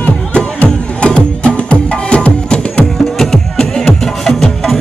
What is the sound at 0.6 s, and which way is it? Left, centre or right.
Music, left.